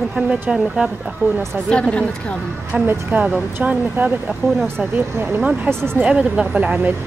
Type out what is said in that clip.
محمد كان مثابة أخونا صديقنا. محمد كاظم. محمد كاظم كان مثابة أخونا وصديقنا، يعني ما محسسنا أبد بضغط العمل.